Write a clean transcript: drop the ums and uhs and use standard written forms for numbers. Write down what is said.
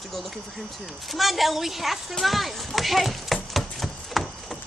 To go looking for him too. Come on, Bella, we have to run. Okay.